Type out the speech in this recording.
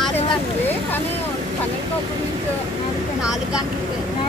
కానీ 12 నుంచి 4 గంటలకి.